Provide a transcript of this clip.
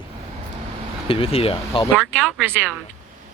ผิดวิธีอ่ะเขาไม่ Workout resumed.